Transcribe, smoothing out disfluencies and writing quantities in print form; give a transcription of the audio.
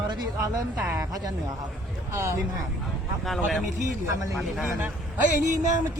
แล้วพี่เริ่มแต่พัทยาเหนือครับ ริมหาด หน้าโรงแรม พอจะมีที่เหลือ อมรี ที่ไหมเฮ้ยไอ้นี่แม่งเมื่อกี้